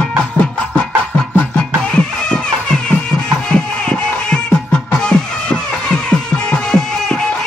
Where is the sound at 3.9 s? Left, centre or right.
Centre.